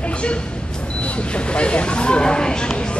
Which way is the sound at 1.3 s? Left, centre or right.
Left.